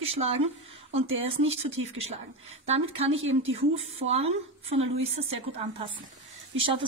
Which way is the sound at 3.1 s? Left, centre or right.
Right.